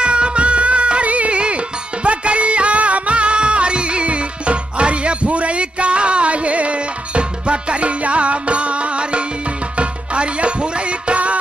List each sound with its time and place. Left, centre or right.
0.0 s music: right